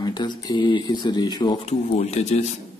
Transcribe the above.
A is the ratio of two voltages.